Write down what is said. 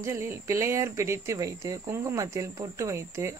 மஞ்சளில் பிள்ளையார் பிடித்து வைத்து குங்குமத்தில் பொட்டு வைத்து.